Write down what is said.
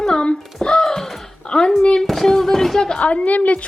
Tamam. Annem çıldıracak. Annemle.